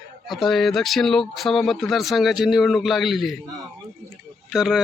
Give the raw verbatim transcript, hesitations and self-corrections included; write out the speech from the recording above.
आता हे दक्षिण लोकसभा मतदारसंघाची निवडणूक लागलेली आहे, तर.